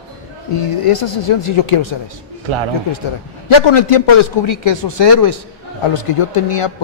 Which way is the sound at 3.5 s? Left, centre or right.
Left.